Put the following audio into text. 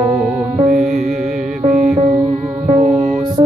Convivium.